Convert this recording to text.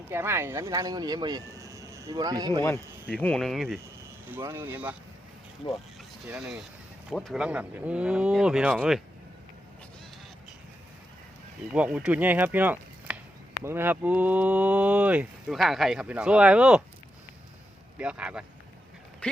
แกมานี่แล้วมีร้านหนึงอยู่นี่เห็นบ่นี่มีบ่ร้านหนึง ผีหูมันผีหูหนึงนี่สิ มีบ่ร้านหนึงอยู่นี่เห็นบ่บ่นี่ร้านหนึงนี่ โอ้ถือลังนั่น โอ้พี่น้องเอ้ยอีกวงอูจุดใหญ่ครับพี่น้องเบิ่งนะครับโอ้ย ดูข้างใครครับพี่น้อง สวยเว้ย เดี๋ยวขาก่อน